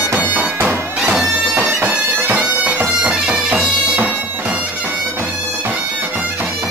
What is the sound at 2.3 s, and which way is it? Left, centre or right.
Bagpipes, right.